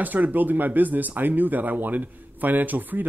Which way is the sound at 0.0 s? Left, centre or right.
Right.